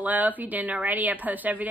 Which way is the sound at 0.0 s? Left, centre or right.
Right.